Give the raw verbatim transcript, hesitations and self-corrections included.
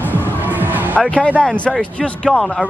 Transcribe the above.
Okay then, so it's just gone.